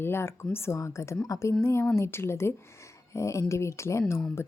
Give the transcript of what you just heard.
എല്ലാവർക്കും സ്വാഗതം. അപ്പോൾ ഇന്ന് ഞാൻ വന്നിട്ടുള്ളത് എന്റെ വീട്ടിലെ നോമ്പ്.